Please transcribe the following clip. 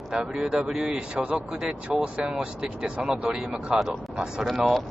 WWE 所属で挑戦をしてきて、そのドリームカード、それの